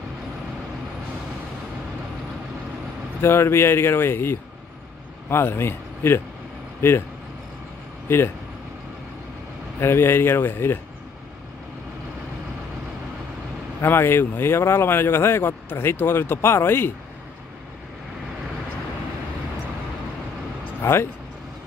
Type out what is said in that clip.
Este es el vía jilguero que hay. Madre mía, mira, mira, mira. El vía jilguero que es, mira. Nada más que uno. Y habrá lo menos, yo que sé, 300, 400 pájaros ahí. A ver.